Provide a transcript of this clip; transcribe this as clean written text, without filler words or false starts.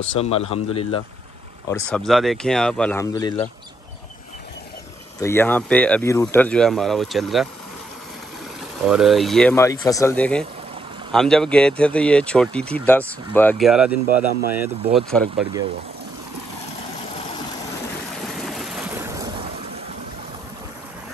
मौसम अल्हम्दुलिल्लाह, और सब्ज़ा देखें आप अल्हम्दुलिल्लाह। तो यहाँ पे अभी रूटर जो है हमारा वो चल रहा है। और ये हमारी फसल देखें, हम जब गए थे तो ये छोटी थी, 10-11 दिन बाद हम आए हैं तो बहुत फ़र्क पड़ गया हुआ।